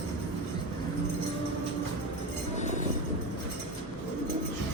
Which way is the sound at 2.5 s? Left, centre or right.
Centre.